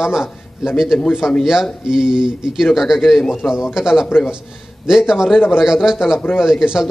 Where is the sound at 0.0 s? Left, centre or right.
Centre.